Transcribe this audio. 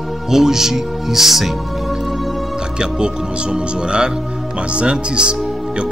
hoje e sempre. Daqui a pouco nós vamos orar, mas antes eu